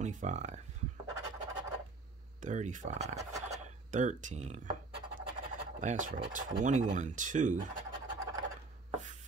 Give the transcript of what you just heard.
25, 35, 13. Last row, 21, 2,